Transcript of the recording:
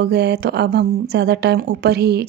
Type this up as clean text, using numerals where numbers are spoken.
हो गया है, तो अब हम ज़्यादा टाइम ऊपर ही।